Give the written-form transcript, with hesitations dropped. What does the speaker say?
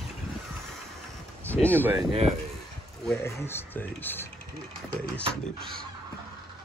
Hii nyumba yenyewe. Where he stays, where he sleeps.